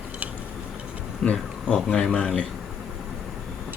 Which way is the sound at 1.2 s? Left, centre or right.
Left.